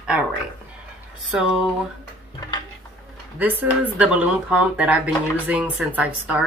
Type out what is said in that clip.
All right, so this is the balloon pump that I've been using since I've started.